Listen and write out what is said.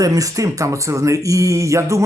між тим там оце вони. І я думаю,